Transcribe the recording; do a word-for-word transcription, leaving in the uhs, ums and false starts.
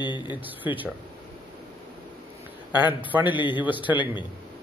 Its future. And funnily, he was telling me.